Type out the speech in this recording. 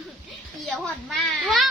เหี่ยวหดมาก